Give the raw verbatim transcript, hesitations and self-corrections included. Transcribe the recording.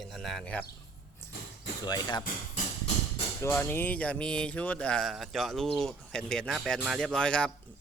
เป็นอนานครับ สวยครับ ตัวนี้จะมีชุดเจาะรูแผ่นเพจหน้าแปลนมาเรียบร้อยครับ